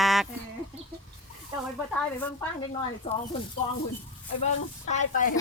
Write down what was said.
ก เจ้าไปบ่ทายไปเบิ่งฟางเด็กน้อยสองหุ่นกองหุ่นไปเบิ่งทายไป